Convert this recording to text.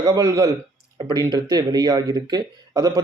தகவல்கள் அப்படின்றது வெளியாகியிருக்கு. அதை.